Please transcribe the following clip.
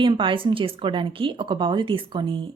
పాయసం చేసుకోవడానికి ఒక బౌల్ తీసుకొని